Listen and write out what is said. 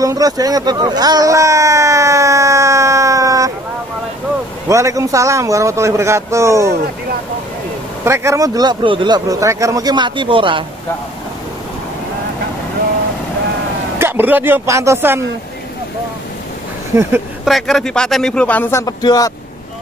Terus dia ngetut. Allah. Waalaikumsalam warahmatullahi wabarakatuh. Trackermu delok, Bro, delok, Bro. Trackermu ki mati apa ora? Gak berat ya pantesan. Tracker dipateni, Bro, pantesan pedhot.